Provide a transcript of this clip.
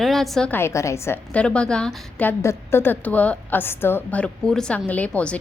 नारळाचं काय करायचं तर बघा, त्यात दत्ततत्व असतं, भरपूर चांगले पॉझिटिव्ह.